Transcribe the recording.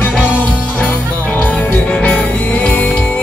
ชอบมองผู้หญิง